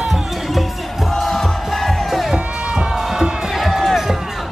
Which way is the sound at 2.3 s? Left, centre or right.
Right.